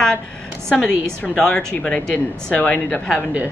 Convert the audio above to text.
Had some of these from Dollar Tree, but I didn't, so I ended up having to